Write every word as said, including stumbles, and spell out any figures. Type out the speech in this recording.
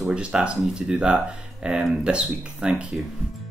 We're just asking you to do that um, this week. Thank you.